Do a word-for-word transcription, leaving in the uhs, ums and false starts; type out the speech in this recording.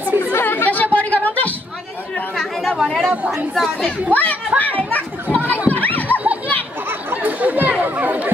त्यसो बढी गराउँछस्? खाएन भनेर भन्छ अझै।